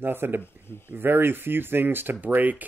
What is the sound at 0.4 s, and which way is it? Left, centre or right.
Speech, left.